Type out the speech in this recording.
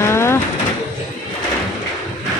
A.